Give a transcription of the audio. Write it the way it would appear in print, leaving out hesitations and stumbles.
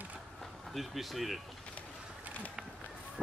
Please be seated.